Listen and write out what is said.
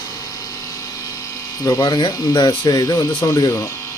இப்போ பாருங்கள், இந்த இது வந்து சவுண்டு கேட்கணும்.